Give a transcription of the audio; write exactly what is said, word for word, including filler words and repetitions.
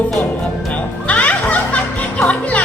ฝนครับเอา ถอยหลัง.